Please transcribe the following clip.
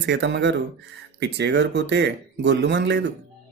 సీతమ్మ గారు పిచ్చయ్య గారు పోతే గొల్లుమనలేదు.